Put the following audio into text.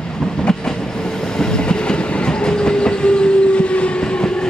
(no speech)